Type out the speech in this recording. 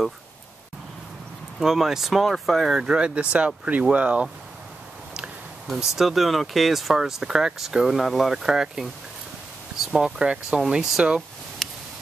Well, my smaller fire dried this out pretty well. I'm still doing okay as far as the cracks go, not a lot of cracking. Small cracks only, so.